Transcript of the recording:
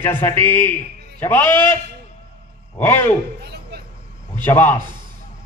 त्याच्यासाठी शबास, हो शबास.